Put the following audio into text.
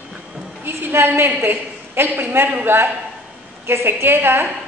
Y finalmente, el primer lugar que se queda.